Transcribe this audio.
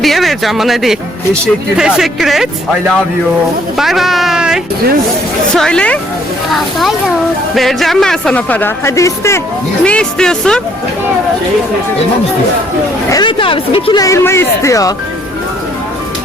Abiye vereceğim, bana değil. Teşekkürler. Teşekkür et. I love you. Bye bye. Söyle. Vereceğim ben sana para. Hadi iste. Ne istiyorsun? Elma mı istiyor? Evet abisi, 1 kilo elma istiyor.